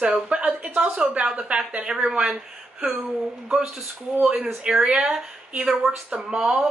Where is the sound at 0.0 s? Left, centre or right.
Right.